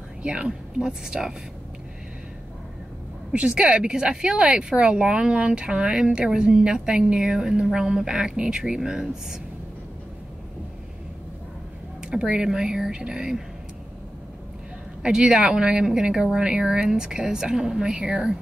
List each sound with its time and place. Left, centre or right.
0.2 s speech: right
3.3 s speech: right
12.0 s speech: centre
15.0 s speech: centre